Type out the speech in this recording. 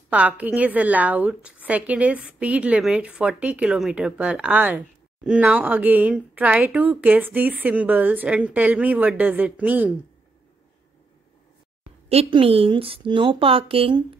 Parking is allowed. Second is speed limit 40 km per hour. Now again, try to guess these symbols and tell me what does it mean. It means no parking.